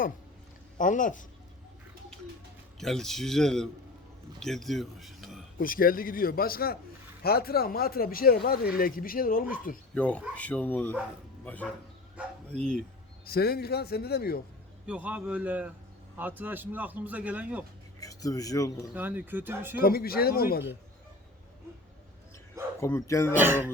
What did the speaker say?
Anlat. Geldi güzelim. Gidiyor işte. Kuş geldi gidiyor. Başka hatıra matıra bir şeyler vardır illa ki, bir şeyler olmuştur. Yok, bir şey olmadı. Başım. İyi. Senin İlkan, sende de mi yok? Yok abi, öyle hatıra şimdi aklımıza gelen yok. Kötü bir şey olmadı. Yani kötü bir şey yok. Komik bir şey de mi olmadı? Komik kendi aramızda.